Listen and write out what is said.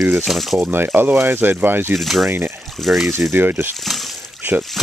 Do this on a cold night. Otherwise, I advise you to drain it. It's very easy to do. I just shut